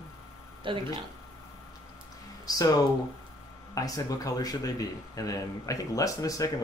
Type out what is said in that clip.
Doesn't count. So I said, what color should they be? And then I think less than a second